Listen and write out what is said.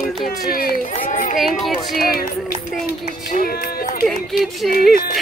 Thank you, Jesus. Thank you, Jesus. Thank you, Jesus. Thank you, Jesus.